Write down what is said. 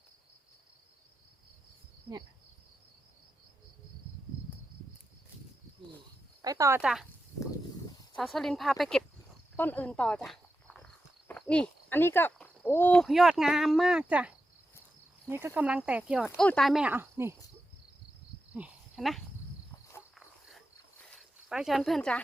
เนี่ย ไปต่อจ้ะ สาวสลินพาไปเก็บต้นอื่นต่อจ้ะ นี่ อันนี้ก็ โอ้ยอดงามมากจ้ะ นี่ก็กำลังแตกยอด โอ้ตายแม่เอานี่ นี่เห็นไหม ไปเชิญเพื่อนจ้ะ